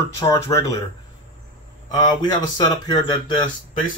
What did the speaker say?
Charge regulator. We have a setup here that this basically.